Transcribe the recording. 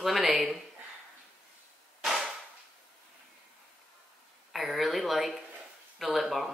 Lemonade. I really like the lip balm.